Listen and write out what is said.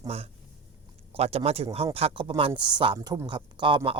มา กว่าจะมาถึงห้องพักก็ประมาณ3 ทุ่มครับ ก็มา